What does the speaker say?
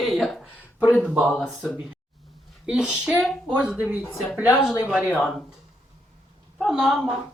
Я придбала собі. І ще, ось дивіться, пляжний варіант. Панама.